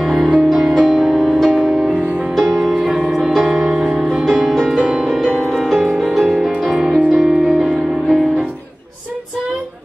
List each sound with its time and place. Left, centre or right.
0.0 s music: centre
0.8 s music: centre
2.3 s music: centre
2.7 s music: centre
5.0 s music: centre
5.9 s music: centre
6.6 s music: centre